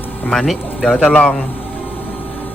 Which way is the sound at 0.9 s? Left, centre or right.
Left.